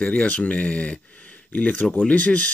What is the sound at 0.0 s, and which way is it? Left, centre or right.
Speech, left.